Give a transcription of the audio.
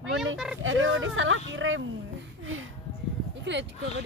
Muni, Rio salah kirim. Iki lho digawe.